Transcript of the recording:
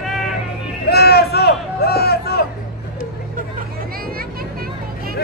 ¡Eso! ¡Eso!